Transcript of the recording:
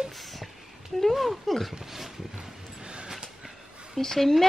No. You say.